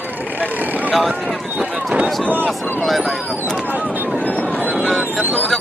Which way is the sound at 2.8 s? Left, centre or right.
Centre.